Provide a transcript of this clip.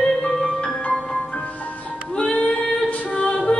Where trouble.